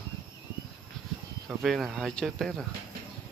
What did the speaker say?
Cà phê là hái trước Tết rồi.